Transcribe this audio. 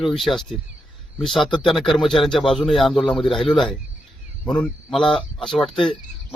विषय असतील, मी सातत्यानं कर्मचाऱ्यांच्या बाजूने या आंदोलनामध्ये राहिलेलो आहे. म्हणून मला असं वाटतंय.